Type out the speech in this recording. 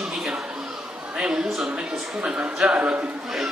Che non è uso, non è costume mangiare o addirittura.